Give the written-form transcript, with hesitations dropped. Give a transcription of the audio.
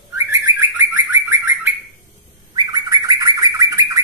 (no speech)